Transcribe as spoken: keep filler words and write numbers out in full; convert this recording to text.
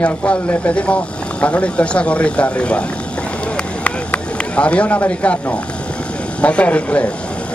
Al cual le pedimos, Manolito, esa gorrita arriba. Avión americano, motor inglés.